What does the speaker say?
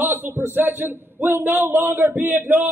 Pentecostal procession will no longer be ignored.